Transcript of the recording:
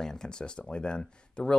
Consistently, then the real